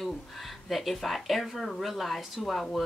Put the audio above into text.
That if I ever realized who I was.